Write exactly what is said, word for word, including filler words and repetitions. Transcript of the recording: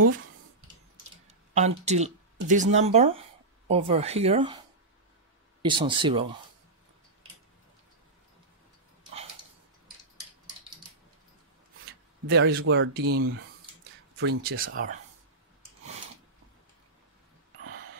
Move until this number over here is on zero. There is where the fringes are.